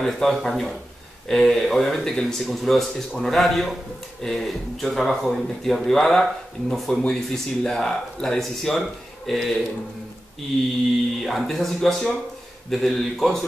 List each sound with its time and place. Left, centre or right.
0.0 s speech: centre
11.2 s speech: centre